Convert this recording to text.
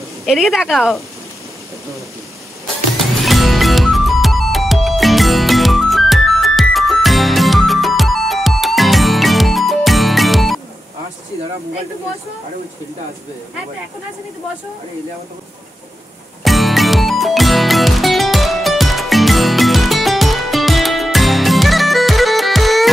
এদিকে তাকাও। আসছি, দাঁড়া, মোবাইল। একটু বসো। আরে ওই ছেলেটা আসবে। হ্যাঁ তো এখন আসেনি, তো বসো। আরে এলে আবার।